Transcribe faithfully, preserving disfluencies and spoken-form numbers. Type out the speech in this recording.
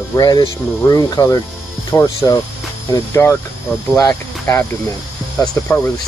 Reddish maroon colored torso and a dark or black abdomen. That's the part where the